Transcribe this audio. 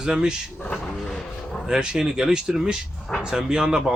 Beslemiş, her şeyini geliştirmiş. Sen bir anda.